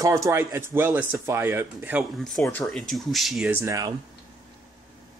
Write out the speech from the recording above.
Cartwright as well as Sophia helped forge her into who she is now.